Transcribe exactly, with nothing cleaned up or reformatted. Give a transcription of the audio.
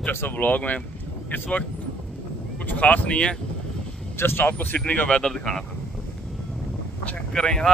जैसा व्लॉग में इस वक्त कुछ खास नहीं है, जस्ट आपको सिडनी का वेदर दिखाना था। चेक करें यार।